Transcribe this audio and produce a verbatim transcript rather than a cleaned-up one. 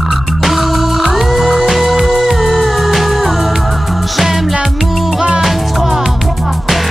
Ouh, j'aime l'amour à trois.